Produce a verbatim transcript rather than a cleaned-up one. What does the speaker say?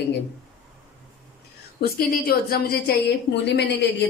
उसके लिए जो अज्जा मुझे चाहिए, मूली मैंने ले ली है।